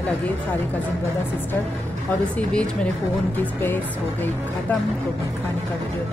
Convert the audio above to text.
लगे सारे cousin brother sister, और उसी बीच मेरे फ़ोन की स्पेस हो गई ख़त्म, तो मैं खाने का वीडियो।